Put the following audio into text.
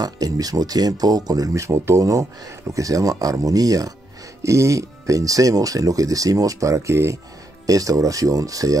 en mismo tiempo, con el mismo tono, lo que se llama armonía. Y pensemos en lo que decimos para que esta oración sea.